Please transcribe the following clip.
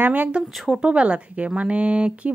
আমি একদম ছোটবেলা থেকে, মানে কি